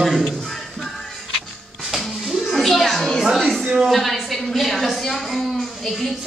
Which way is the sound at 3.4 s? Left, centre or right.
Centre.